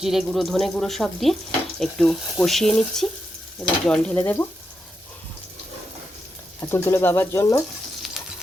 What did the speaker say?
জিরে গুঁড়ো, ধনে গুঁড়ো সব দিয়ে একটু কষিয়ে নিচ্ছি। এবার জল ঢেলে দেবো। আর তুলতুলে বাবার জন্য।